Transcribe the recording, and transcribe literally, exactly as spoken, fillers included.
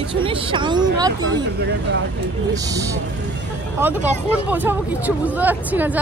পিছনে সাংঘাতিক, আমাদের কখন পৌঁছাবো কিচ্ছু বুঝতে পারছি না।